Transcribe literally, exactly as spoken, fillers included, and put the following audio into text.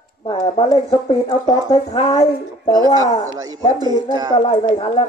มามาเล่น speed เอาตอนท้ายๆแต่ว่าแชมป์ลีกนั่นก็ไล่ไม่ทันแล้ว